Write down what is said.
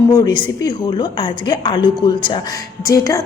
Recipe হলো আজকে আলু কুলচা, যেটা।